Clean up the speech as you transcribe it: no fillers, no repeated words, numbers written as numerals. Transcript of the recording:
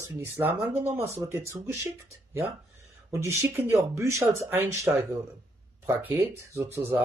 Du den Islam angenommen hast, wird dir zugeschickt, ja? Und die schicken dir auch Bücher als Einsteigerpaket sozusagen.